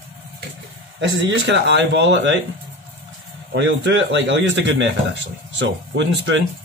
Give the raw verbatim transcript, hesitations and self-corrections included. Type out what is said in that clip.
This is, you just kind of eyeball it, right? Or you'll do it like, I'll use the good method actually. So, wooden spoon.